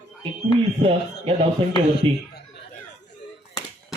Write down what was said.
21 या धावसंख्येवरती.